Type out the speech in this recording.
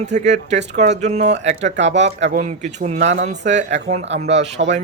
থেকে টেস্ট করার জন্য একটা কাবাব এবং কিছু নান আনছে। এখন আমরা সবাই।